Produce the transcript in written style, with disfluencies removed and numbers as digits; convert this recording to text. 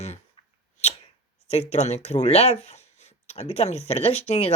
Z tej strony Król Lew. Witam cię serdecznie.